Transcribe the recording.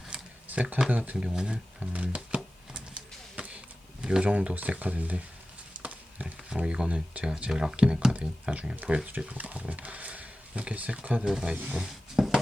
새 카드 같은 경우는 한 요 정도 새 카드인데, 네, 이거는 제가 제일 아끼는 카드인 나중에 보여드리도록 하고요. 이렇게 새 카드가 있고.